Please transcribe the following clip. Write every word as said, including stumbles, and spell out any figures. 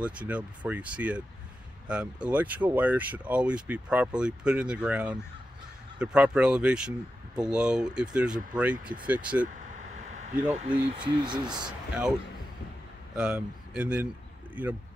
Let you know before you see it. Um, electrical wires should always be properly put in the ground, the proper elevation below. If there's a break, you fix it. You don't leave fuses out. Um, and then, you know,